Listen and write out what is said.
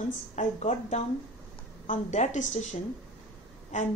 Once I got down on that station and